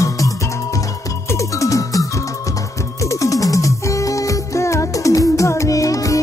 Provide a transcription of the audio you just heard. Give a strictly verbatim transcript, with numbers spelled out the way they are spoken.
ඈත අත් භවේ.